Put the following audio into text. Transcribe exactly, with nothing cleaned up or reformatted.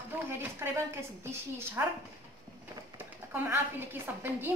هذه تقريبا كتدي شي شهر، راكم عارفين اللي كيصبن ديما.